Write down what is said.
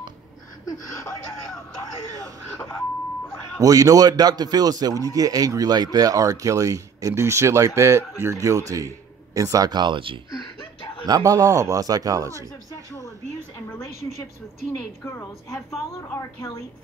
I give you 30 years of my Well, you know what Dr. Phil said? When you get angry like that, R. Kelly, and do shit like that, you're guilty in psychology. Not by law, by psychology. Rumors of sexual abuse and relationships with teenage girls have followed R. Kelly.